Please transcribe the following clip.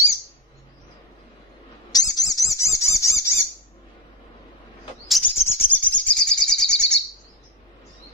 (no speech)